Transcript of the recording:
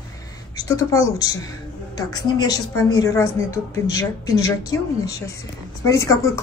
Что-то получше. Так, с ним я сейчас померю разные тут пинжаки у меня сейчас. Смотрите, какой